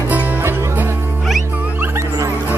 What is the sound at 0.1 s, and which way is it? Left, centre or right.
Music, right.